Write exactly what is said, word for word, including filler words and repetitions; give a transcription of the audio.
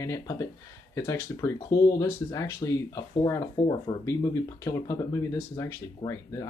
Puppet. It's actually pretty cool. This is actually a four out of four for a B-movie killer puppet movie. This is actually great.